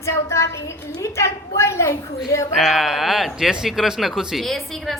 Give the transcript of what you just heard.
જાવ તો little boy લખ્યું છે. હા, જય શ્રી કૃષ્ણ ખુશી. જય શ્રી કૃષ્ણ.